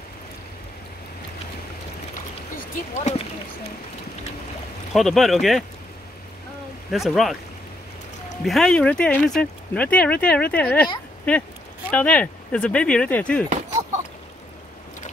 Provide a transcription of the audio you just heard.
There's deep water over there, so. Hold the butt, okay? There's a rock. Behind you, right there, Emerson. Right there, right there, right there. Right there? Yeah. Down there. There's a baby right there, too.